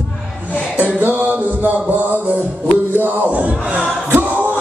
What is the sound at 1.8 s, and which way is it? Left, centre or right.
Speech, right.